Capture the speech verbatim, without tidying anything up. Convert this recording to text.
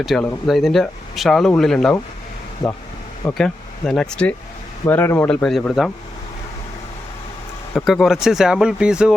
കളറും. ഇതാ ഇതിന്റെ ഷാള് ഉള്ളിലുണ്ടാവും. ഇതാ. ഓക്കെ, നെക്സ്റ്റ് വേറെ ഒരു മോഡൽ പരിചയപ്പെടുത്താം. ഒക്കെ കുറച്ച് സാമ്പിൾ പീസ്.